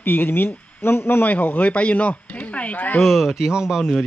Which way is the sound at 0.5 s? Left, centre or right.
Left.